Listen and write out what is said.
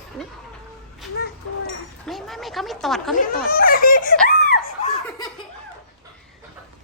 ไม่ไม่ไม่เขาไม่ตอดเขาไม่ตอด